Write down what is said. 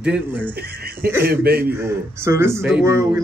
Diddler. And baby oil. So this is the world we